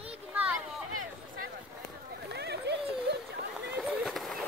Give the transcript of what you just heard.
Idi malo.